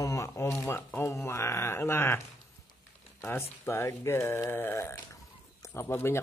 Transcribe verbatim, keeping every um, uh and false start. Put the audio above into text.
Oma, oma, oma. Nah, astaga. Apa banyak.